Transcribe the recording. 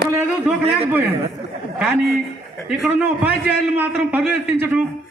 లేదు, దూకలేకపోయాను. కానీ ఇక్కడున్న ఉపాధ్యాయులు మాత్రం పరుగులెత్తించడం.